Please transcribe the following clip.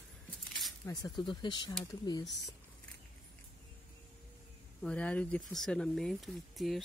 Mas tá tudo fechado mesmo. Horário de funcionamento de terça.